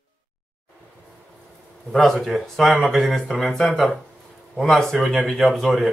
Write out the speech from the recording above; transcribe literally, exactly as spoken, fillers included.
Здравствуйте, с вами магазин Инструмент Центр. У нас сегодня в видеообзоре.